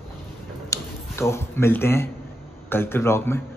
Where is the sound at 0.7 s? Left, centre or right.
Centre.